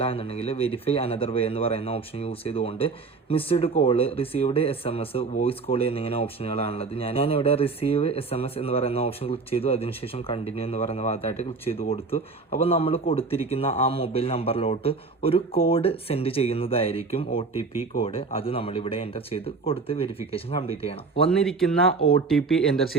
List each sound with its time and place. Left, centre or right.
0.0 s speech: left
21.2 s speech: centre